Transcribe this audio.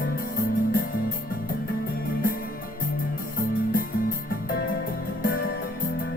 (no speech)